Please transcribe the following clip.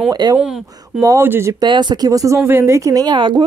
É um molde de peça que vocês vão vender que nem água.